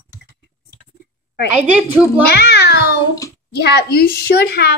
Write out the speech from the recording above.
All right. I did 2 blocks. Now you should have.